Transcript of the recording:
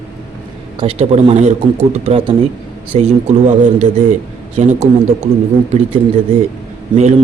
கஷ்டப்படும் அனைவருக்கும் கூட்டு பிரார்த்தனை செய்யும் குழுவாக இருந்தது. எனக்கும் அந்த குழு மிகவும் பிடித்திருந்தது. மேலும்.